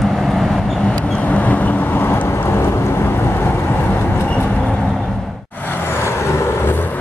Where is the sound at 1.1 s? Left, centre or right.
Left.